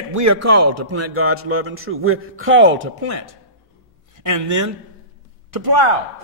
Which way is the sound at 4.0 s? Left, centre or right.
Right.